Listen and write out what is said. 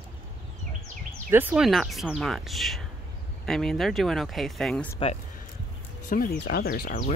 This one, not so much. I mean, they're doing okay things, but some of these others are